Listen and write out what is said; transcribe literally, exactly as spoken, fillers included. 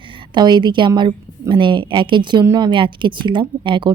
তাও এদিকে আমার মানে একের জন্য আমি আটকে ছিলাম, এক।